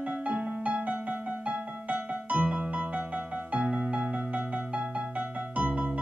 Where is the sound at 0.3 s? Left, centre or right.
Right.